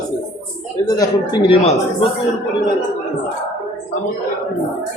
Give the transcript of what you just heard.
এই যে দেখুন চিংড়ি মাছ, প্রচুর পরিমাণ চিংড়ি মাছ, সামুদ্রিক চিংড়ি।